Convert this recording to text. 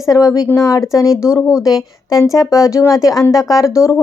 सर्व विघ्न अडचणी दूर होऊ दे, त्यांच्या जीवनातील अंधकार दूर.